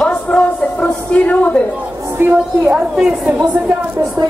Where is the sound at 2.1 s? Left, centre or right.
Right.